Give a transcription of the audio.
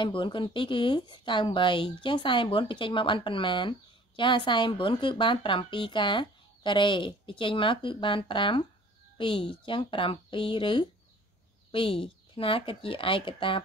49គុណ2គឺ98អញ្ចឹង49បញ្ចេញមកបានប៉ុន្មានចា49គឺបាន7ការ៉េបញ្ចេញមកគឺបាន5 2អញ្ចឹង7ឬ2ខ្នាតគិតជាឯកតា។